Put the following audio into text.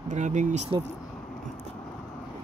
Grabing slope.